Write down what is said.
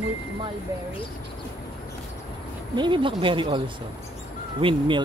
Mulberry. Maybe blackberry also. Windmill.